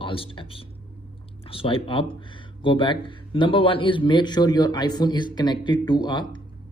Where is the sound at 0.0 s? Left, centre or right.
Left.